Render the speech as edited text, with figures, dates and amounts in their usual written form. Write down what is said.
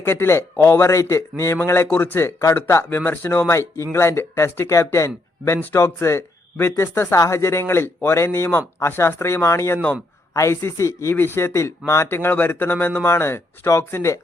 ക്രിക്കറ്റിലെ over rate നിയമങ്ങളെക്കുറിച്ച് കടുത്ത വിമർശനവുമായി England test captain Ben Stokes. വ്യത്യസ്ത സാഹചര്യങ്ങളിൽ ഒരേ നിയമം അശാസ്ത്രീയമാണ് എന്നും ICC ഈ വിഷയത്തിൽ മാറ്റങ്ങൾ വരുത്തണമെന്നുമാണ് സ്റ്റോക്സിന്റെ.